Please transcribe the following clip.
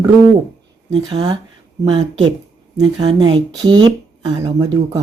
รูปนะคะมาเก็บนะคะใน Keep เรามาดูก่อน